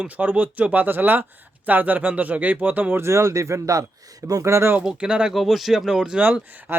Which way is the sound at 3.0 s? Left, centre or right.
Right.